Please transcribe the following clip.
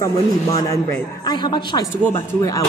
From where me born and bred. I have a choice to go back to where I